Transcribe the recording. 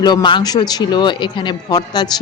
মাংস ছিল, এখানে ভর্তা ছিল।